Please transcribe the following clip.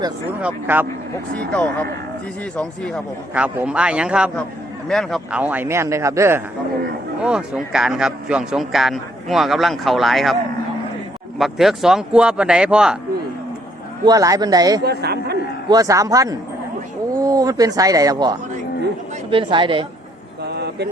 80ครับ ครับ 649ครับ4424ครับผม ครับผมอ้ายหยังครับ ครับแม่นครับ เอาไอแม่นเลยครับเด้อ ครับผม โอ้สงกรารครับช่วงสงกรารงัวกำลังเข่าหลายครับ บักเถือกสองกัวปันไดพ่อกัวหลายปันได กว่า3,000 กัว3,000โอ้มันเป็นสายใดล่ะพ่อมันเป็นสายใด ก็เป็น